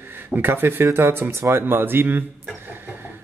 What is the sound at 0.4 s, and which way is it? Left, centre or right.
Speech, right.